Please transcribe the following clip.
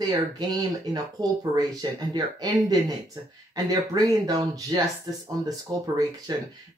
Game in a corporation and they're ending it and they're bringing down justice on this corporation.